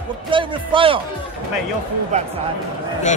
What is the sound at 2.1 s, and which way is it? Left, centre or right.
Speech, centre.